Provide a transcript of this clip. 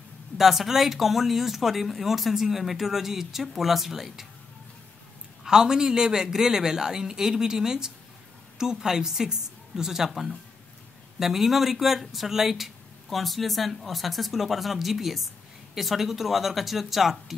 The satellite commonly used for remote sensing meteorology হচ্ছে polar satellite. How many level grey level are in 8 bit image? 256, 256। The minimum required satellite constellation or successful operation of GPS, এর সঠিক উত্তর হওয়া দরকার ছিল চারটি।